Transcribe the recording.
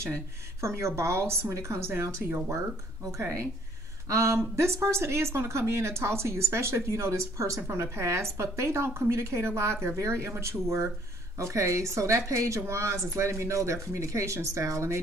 From your boss when it comes down to your work, okay? This person is going to come in and talk to you, especially if you know this person from the past, but they don't communicate a lot. They're very immature, okay? So that Page of Wands is letting me know their communication style, and they